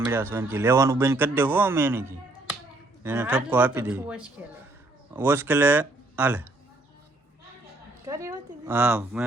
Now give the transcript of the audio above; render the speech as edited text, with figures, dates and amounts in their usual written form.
મળ્યા છે એનથી લેવાનું બંધ કરી દેવું હો અમે એની એને ઠપકો આપી દઈએ. ઓશકેલે હાલે. કરી હતી. હા.